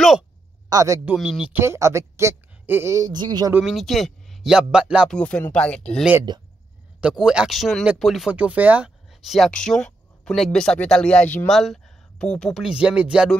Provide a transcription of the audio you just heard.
Avèk dominiken, avèk kèk dirijan dominiken. Y ap bat la pou yo fè nou parèt lèd. Tankou aksyon nèg Polifront yo fè a, se aksyon pou nèg Bsap yo t al reyaji mal pou plizyè medya.